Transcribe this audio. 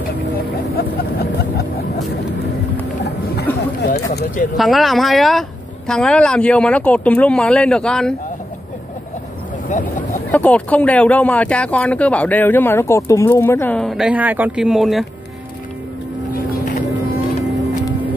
Thằng nó làm hay á, thằng nó làm nhiều mà nó cột tùm lum mà nó lên được ăn. Nó cột không đều đâu mà cha con nó cứ bảo đều nhưng mà nó cột tùm lum hết. Đây hai con kim môn nha.